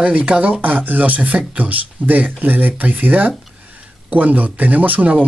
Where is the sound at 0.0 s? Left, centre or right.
Right.